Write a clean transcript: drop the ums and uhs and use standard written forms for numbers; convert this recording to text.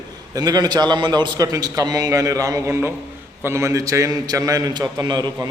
ఎందుకంటే చాలామంది అవుట్స్కట్ నుంచి ఖమ్మం కానీ రామగుండం, కొంతమంది చెన్నై నుంచి వస్తున్నారు.